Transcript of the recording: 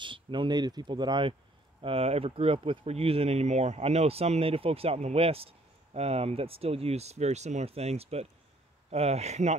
No native people that I ever grew up with were using anymore. I know some native folks out in the West that still use very similar things, but not